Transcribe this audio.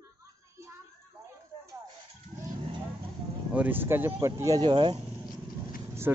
और इसका जो पटिया जो है।